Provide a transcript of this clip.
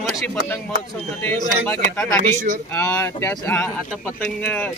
वर्षी पतंग महोत्सवमध्ये सहभाग घेतात आणि आता पतंग.